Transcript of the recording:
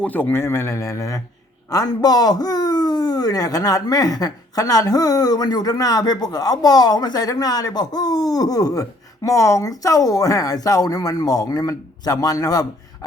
ส่งนี่แม่นๆ นะ อันบ่หื้อเนี่ย ขนาดแม่ ขนาดหื้อมันอยู่ตังหน้าเพ่ พวกเอาบ่มาใส่ตังหน้าเลย บ่หื้อ หมองเศร้า เศร้านี่มันหมองนี่มันสามัญนะครับ